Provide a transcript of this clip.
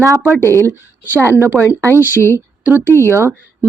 पटेल 96.80 तृतीय.